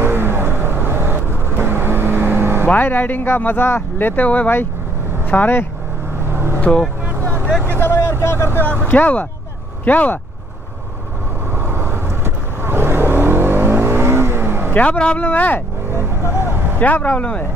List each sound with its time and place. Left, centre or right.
0.0 s vehicle: right
2.7 s speech: left
4.1 s speech: left
6.6 s speech: centre
7.2 s vehicle: right
7.7 s vehicle: left
8.8 s speech: left
11.5 s vehicle: right
14.7 s speech: left
15.9 s vehicle: right
16.8 s speech: left